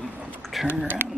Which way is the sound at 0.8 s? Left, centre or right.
Right.